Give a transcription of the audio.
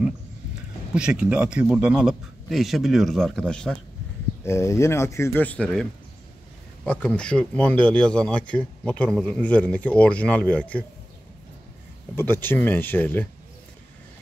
Bu şekilde aküyü buradan alıp değişebiliyoruz arkadaşlar. Yeni aküyü göstereyim. Bakın şu Mondial yazan akü motorumuzun üzerindeki orijinal bir akü. Bu da Çin menşeli.